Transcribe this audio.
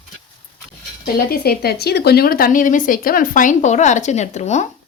இப்போ எல்லாத்தையும் சேர்த்தாச்சு. இது கொஞ்சம் கூட தண்ணி எதுவுமே சேர்க்காம நம்ம ஃபைன் பவுடர் அரைச்சி வந்து எடுத்துருவோம்.